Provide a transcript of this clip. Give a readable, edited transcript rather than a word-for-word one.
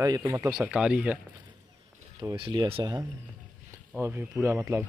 ये तो मतलब सरकारी है तो इसलिए ऐसा है। और भी पूरा मतलब।